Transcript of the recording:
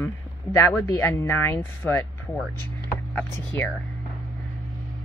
That would be a 9-foot porch up to here.